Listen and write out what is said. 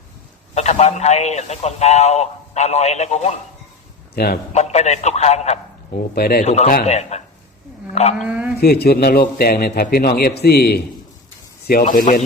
รัฐบาลไทยแล้วก็ลาวฮานอยแล้วก็หุ้น ครับ มันไปได้ทุกทางครับ โอ้ไปได้ทุกทาง ชุดนรกแตกนะครับ คือชุดนรกแตกเนี่ยถ้าพี่น้อง FC เสียวไปเรียน